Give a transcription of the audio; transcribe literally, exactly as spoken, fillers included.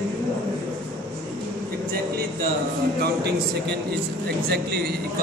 Exactly the counting second is exactly equal.